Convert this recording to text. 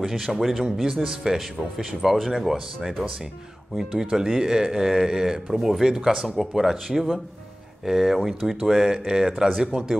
A gente chamou ele de um business festival, um festival de negócios, né? Então, assim, o intuito ali é promover a educação corporativa, o intuito é trazer conteúdo.